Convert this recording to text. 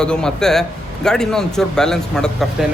ಅದು ಮತ್ತು ಗಾಡಿನ ಒಂಚೂರು ಬ್ಯಾಲೆನ್ಸ್ ಮಾಡೋದು ಕಷ್ಟನೇ.